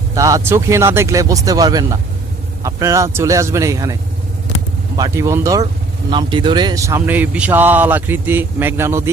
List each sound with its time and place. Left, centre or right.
0.1 s speech: centre
4.9 s speech: centre